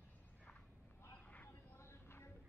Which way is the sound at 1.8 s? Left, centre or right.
Left.